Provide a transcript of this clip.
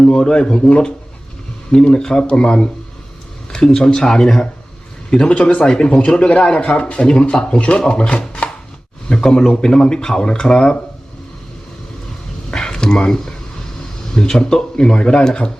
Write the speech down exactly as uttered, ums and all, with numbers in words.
นัวด้วยผงปรุงรส นิดนึงนะครับ ประมาณ ครึ่งช้อนชานี่นะฮะ หรือท่านผู้ชมจะใส่เป็นผงชูรสด้วยก็ได้นะครับแต่นี้ผมตัดผงชูรสออกนะครับ แล้วก็มาลงเป็นน้ำมันพริกเผานะครับ ประมาณ หนึ่งช้อนโต๊ะหน่อยๆก็ได้นะครับ